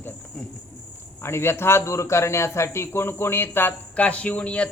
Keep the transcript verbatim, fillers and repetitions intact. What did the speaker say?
आणि व्यथा दूर करण्यासाठी कोण कोण येतात? काशीहून येतात.